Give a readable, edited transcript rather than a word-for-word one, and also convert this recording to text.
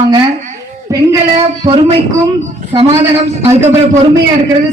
பெண்களை பொறுமைக்கும் சமாதானம், அதுக்கப்புறம் பொறுமையா இருக்கிறது.